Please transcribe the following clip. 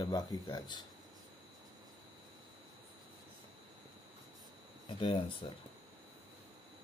বাকি কাজ, এটাই অ্যান্সার।